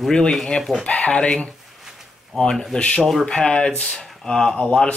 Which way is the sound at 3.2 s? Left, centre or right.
Centre.